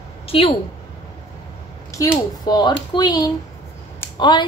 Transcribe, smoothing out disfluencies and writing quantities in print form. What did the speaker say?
Q. Q for queen. और